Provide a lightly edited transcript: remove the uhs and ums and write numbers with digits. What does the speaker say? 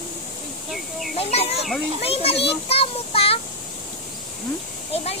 May maliit ka mo pa. Hmm? May maliit.